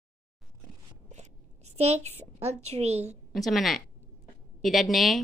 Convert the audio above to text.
6 o 3. Unsa man na? Edad ni?